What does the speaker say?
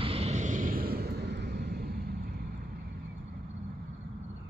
(no speech)